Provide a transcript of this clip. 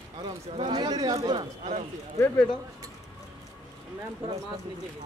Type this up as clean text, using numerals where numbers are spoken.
आराम से, आराम से, आराम से। वेट बेटा। मैम थोड़ा मास्क नीचे।